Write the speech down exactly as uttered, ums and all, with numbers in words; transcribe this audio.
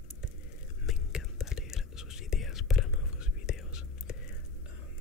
Me encanta leer sus ideas para nuevos videos. Um,